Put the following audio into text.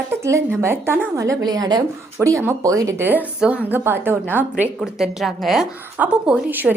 கட்டத்தில் நம்ம தனாவால் விளையாட முடியாமல் போயிடுது. ஸோ அங்கே பார்த்தோன்னா பிரேக் கொடுத்துட்றாங்க. அப்போ புவனேஸ்வரி.